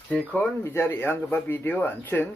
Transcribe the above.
Jekon mija re·anggipa video an·ching.